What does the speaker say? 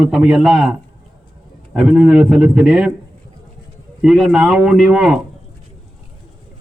ತಮಗೆಲ್ಲ ಅಭಿನಂದನೆ ಸಲ್ಲಿಸ್ತೀನಿ. ಈಗ ನಾವು ನೀವು.